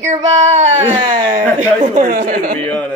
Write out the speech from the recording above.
Your butt! I thought you were too, to be honest.